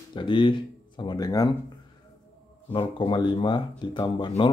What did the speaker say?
Jadi sama dengan 0,5 ditambah 0.